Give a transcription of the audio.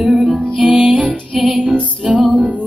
Your head hangs low.